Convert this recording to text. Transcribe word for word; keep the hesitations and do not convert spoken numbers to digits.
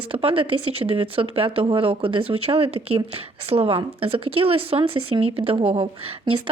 Листопада тисяча дев'ятсот п'ятого року, де звучали такі слова: «Закатилось солнце семьи педагогов. Не.